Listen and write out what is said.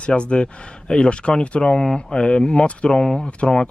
Jazdy, ilość koni, moc, którą